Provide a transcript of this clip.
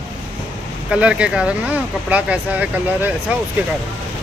Colour के कारण ना, कपड़ा कैसा है, कलर है ऐसा, उसके कारण।